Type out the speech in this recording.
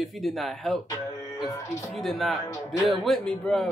If you did not help, if you did not build with me, bro.